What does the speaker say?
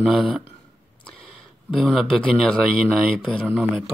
Nada. Veo una pequeña rayina ahí, pero no me